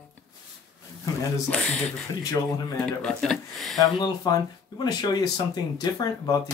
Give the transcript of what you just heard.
Amanda's laughing, everybody. Joel and Amanda at Rocktown. Having a little fun. We want to show you something different about the